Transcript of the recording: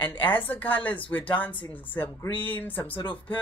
And as the colors were dancing, some green, some sort of